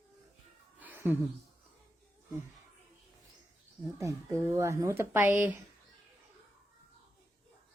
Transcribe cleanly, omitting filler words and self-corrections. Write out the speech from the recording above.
หนูแต่งตัว หนูจะไป